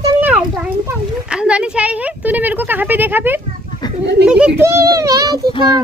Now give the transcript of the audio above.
हल्द्वानी से आई है। तूने मेरे को कहाँ पे देखा फिर? मुझे टीवी में।